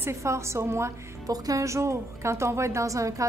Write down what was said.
Assez fort sur moi pour qu'un jour, quand on va être dans un cas